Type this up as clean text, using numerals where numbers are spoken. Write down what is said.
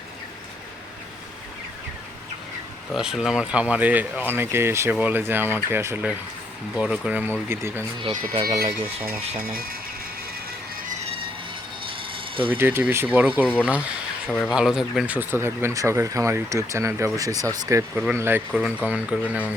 তো আসলে আমার খামারে অনেকে এসে বলে যে আমাকে আসলে বড় করে মুরগি দিবেন, যত টাকা লাগে সমস্যা নেই। তো ভিডিওটি বেশি বড় করব না। সবাই ভালো থাকবেন, সুস্থ থাকবেন। শখের খামার ইউটিউব চ্যানেলটি অবশ্যই সাবস্ক্রাইব করবেন, লাইক করবেন, কমেন্ট করবেন এবং